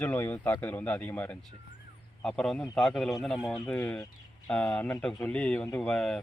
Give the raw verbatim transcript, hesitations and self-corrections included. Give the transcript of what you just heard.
நோய் வந்து தாக்குதல் வந்து அதிகமாக இருந்துச்சு. அப்புறம் வந்து இந்த தாக்குதல் வந்து நம்ம வந்து அண்ணன்ட்ட சொல்லி வந்து வ.